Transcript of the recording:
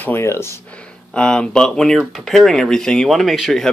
Definitely is. But when you're preparing everything, you want to make sure you have